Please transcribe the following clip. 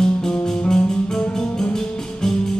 (no speech)